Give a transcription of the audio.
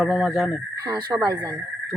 বাবা মা জানে? হ্যাঁ, সবাই জানে।